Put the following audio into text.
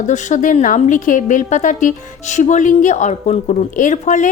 সদস্যদের নাম লিখে বেলপাতাটি শিবলিঙ্গে অর্পণ করুন। এর ফলে